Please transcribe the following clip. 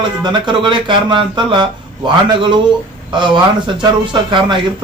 ದನಕರುಗಳೇ ಕಾರಣ ಅಂತಲ್ಲ, ವಾಹನಗಳು, ವಾಹನ ಸಂಚಾರವೂ ಸಹ ಕಾರಣ ಆಗಿರ್ತದೆ.